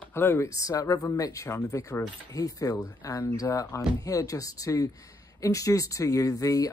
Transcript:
Hello, it's Reverend Mitch here. I'm the Vicar of Heathfield, and I'm here just to introduce to you the